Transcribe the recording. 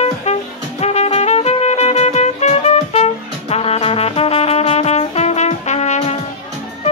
(no speech)